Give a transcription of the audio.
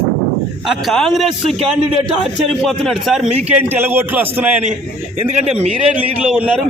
ఆ Congress candidate ఆశ్చర్యపోతున్నాడు, sir మీకేంటి ఎలాగోట్లు వస్తున్నాయని, ఎందుకంటే మీరే లీడ్లో ఉన్నారు.